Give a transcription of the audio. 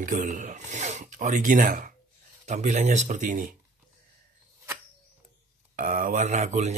Gold original. Tampilannya seperti ini. Warna goldnya.